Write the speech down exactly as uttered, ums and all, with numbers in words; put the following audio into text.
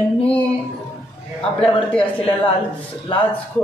यांनी आपल्यावरती असलेल्या लाच लाचखोर.